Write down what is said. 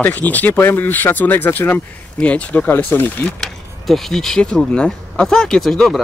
Technicznie powiem, już szacunek zaczynam mieć do Calesoniki. Technicznie trudne. A takie coś, dobra.